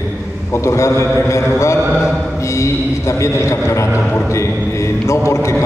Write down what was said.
Otorgarle el primer lugar y también el campeonato, porque no porque